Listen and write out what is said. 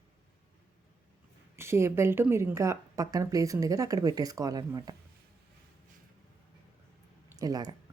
Shape belt మీరు ఇంకా పక్కన ప్లేస్ ఉంది కదా, అక్కడ పెట్టేసుకోవాలన్నమాట. ఇలాగా.